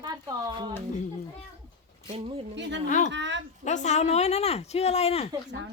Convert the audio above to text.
บ้านก่อน เป็นมืด พี่ขนมครับ แล้วสาวน้อยนั่นน่ะ ชื่ออะไรน่ะ